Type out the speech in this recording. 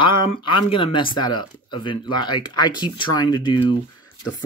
I'm gonna mess that up. Like, I keep trying to do the